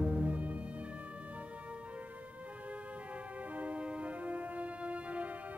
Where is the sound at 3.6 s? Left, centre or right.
Right.